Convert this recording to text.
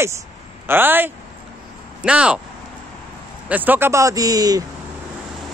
All right? Now, let's talk about the